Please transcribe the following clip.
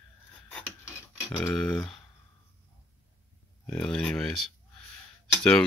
Well, anyways, still